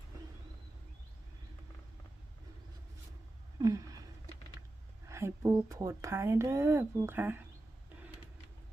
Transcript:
ให้ปู่โผดภายเด้อปู่ค่ะ